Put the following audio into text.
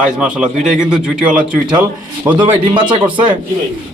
Size মাশাআল্লাহ, দুইটাই কিন্তু জুটিওয়ালা চুইঠাল। বন্ধু ভাই, ডিম বাচ্চা করছে? জি ভাই।